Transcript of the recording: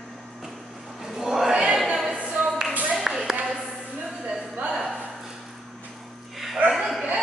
Good boy. Tim, that was so great. That was smooth as butter. Really good.